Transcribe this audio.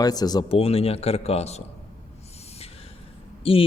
Заповнення каркасу. І